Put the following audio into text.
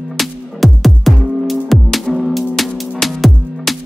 (no speech)